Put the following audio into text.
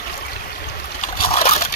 (no speech)